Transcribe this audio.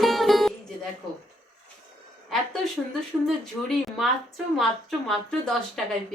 এই যে দেখো, এত সুন্দর সুন্দর ঝুড়ি মাত্র মাত্র মাত্র 10 টাকায়।